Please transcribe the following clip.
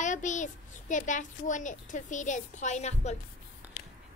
Bees, the best one to feed is pineapple.